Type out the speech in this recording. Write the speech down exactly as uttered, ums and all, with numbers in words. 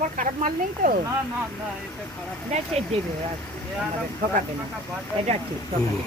খারাপ মাল নেই তো? না না না, এটা খারাপ। না, সে দেবে, আর আমাদের ঠকাবে না, এটা ঠিক, ঠকাবে।